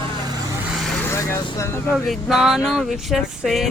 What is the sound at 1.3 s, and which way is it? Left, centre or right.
Speech, left.